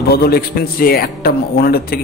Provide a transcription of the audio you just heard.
বদল এক্সপেন্স যে একটা ওনারের থেকে।